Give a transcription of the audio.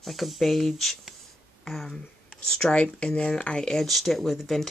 like a beige stripe, and then I edged it with